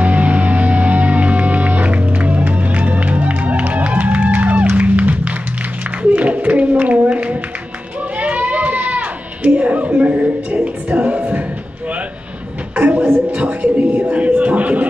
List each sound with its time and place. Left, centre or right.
0.0 s music: right
8.2 s sheep: right
12.7 s a sound: right
14.1 s music: right